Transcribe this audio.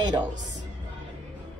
Tomatoes.